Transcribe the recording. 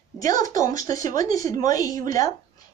Дело в том, что сегодня 7 июля.